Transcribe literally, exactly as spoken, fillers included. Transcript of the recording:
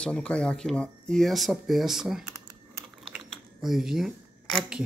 No caiaque lá. E essa peça vai vir aqui.